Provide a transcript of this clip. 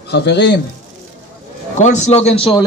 חברים, כל סלוגן שעולה.